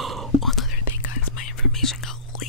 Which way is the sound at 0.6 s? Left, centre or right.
Left.